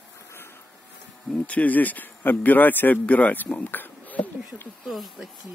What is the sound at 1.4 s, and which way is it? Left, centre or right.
A man's voice, left.